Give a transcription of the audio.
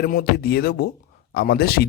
এর মধ্যে দিয়ে দেবো আমাদের।